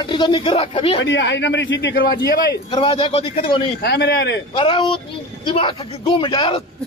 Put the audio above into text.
तो निकल रखा भी। बढ़िया हाई नंबर सीधी करवा दिए भाई। करवा दे, कोई दिक्कत को नहीं। है मेरे यार। अरे वो दिमाग घूम गया यार।